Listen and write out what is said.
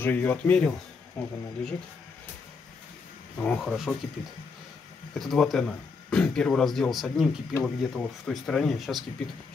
Уже ее отмерил. Вот она лежит. О, хорошо кипит. Это два тена. Первый раз делал с одним, кипело где-то вот в той стороне. Сейчас кипит.